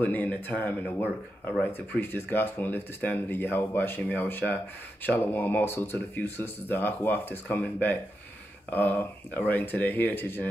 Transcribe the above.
Putting in the time and the work, all right, to preach this gospel and lift the standard of Yahweh Bashim Yahushai. Shalom also to the few sisters, the Akwath that's coming back, all right, into their heritage.